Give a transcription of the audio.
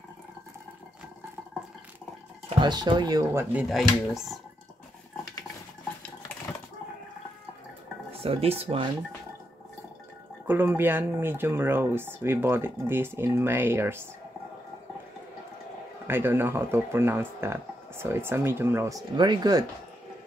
So I'll show you what did I use. So this one, Colombian medium roast. We bought this in Meijer's. I don't know how to pronounce that. So it's a medium roast. Very good.